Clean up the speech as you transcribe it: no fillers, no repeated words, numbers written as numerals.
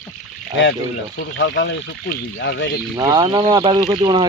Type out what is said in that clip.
হ্যাঁ, ছোট সালতালে এসব করবি আর না না না, ব্যাদল করে দিব না।